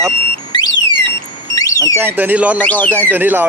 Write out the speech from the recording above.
ครับ มันแจ้งเตือนที่รถแล้วก็แจ้งเตือนที่เรา